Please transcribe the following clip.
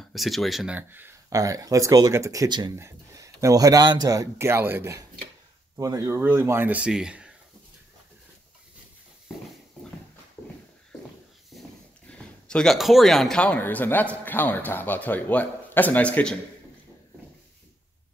The situation there. All right, let's go look at the kitchen. Then we'll head on to Gallid, the one that you were really wanting to see. So we got Corian counters, and that's a countertop, I'll tell you what. That's a nice kitchen.